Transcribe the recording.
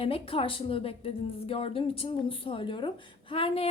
Emek karşılığı beklediğinizi gördüğüm için bunu söylüyorum. Her ne